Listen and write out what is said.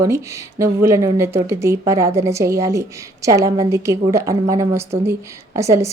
నువ్వుల నూనెతోటి దీపారాధన చేయాలి. చాలామందికి కూడా అనుమానం వస్తుంది, అసలు.